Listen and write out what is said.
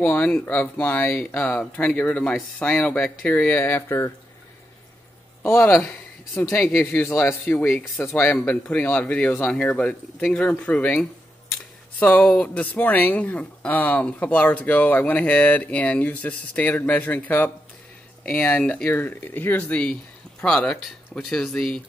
One of my trying to get rid of my cyanobacteria after a lot of some tank issues the last few weeks. That's why I haven't been putting a lot of videos on here, but things are improving. So this morning, a couple hours ago, I went ahead and used just a standard measuring cup, and here's the product, which is the